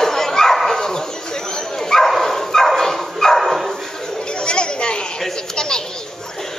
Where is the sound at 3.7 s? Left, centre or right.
Centre.